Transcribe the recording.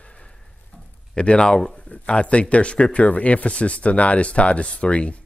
And then I think their scripture of emphasis tonight is Titus 3.